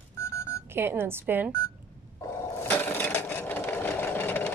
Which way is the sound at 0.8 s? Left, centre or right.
Right.